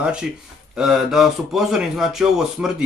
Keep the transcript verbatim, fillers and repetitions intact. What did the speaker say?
Znači, e, da vas upozorim, znači ovo smrdi.